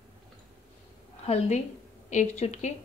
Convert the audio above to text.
हल्दी 1 चुटकी।